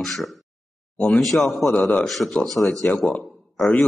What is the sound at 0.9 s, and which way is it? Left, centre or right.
Speech, left.